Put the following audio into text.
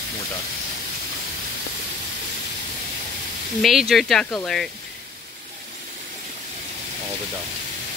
More ducks. Major duck alert. All the ducks.